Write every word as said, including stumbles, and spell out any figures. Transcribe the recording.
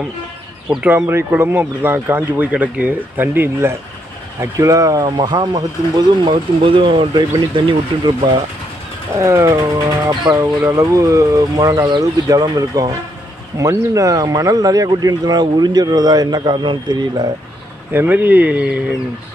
பொற்றாமரை குளமும் அப்படி தான் காஞ்சி போய் கிடக்கு, தண்ணி இல்லை. ஆக்சுவலாக மகா மகத்தும் போதும் மகத்தும் போதும் ட்ரை பண்ணி தண்ணி விட்டுருப்பா. அப்போ ஓரளவு முழங்கால் அளவுக்கு ஜலம் இருக்கும். மண் மணல் நிறையா கொட்டினதுனால உறிஞ்சிடுறதா என்ன காரணம்னு தெரியல. இதுமாரி.